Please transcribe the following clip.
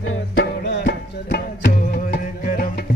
थोड़ा चना चोर गरम।